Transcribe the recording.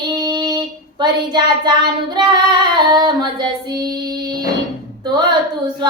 परिजाचा अनुग्रह मजसी तो तू.